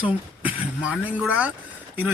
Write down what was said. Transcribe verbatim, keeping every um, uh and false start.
So morning కూడా ఈరోజు.